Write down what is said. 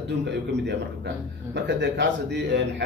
Adduunka ayuu ka mid yahay markabka. Marka dee kaas haddii.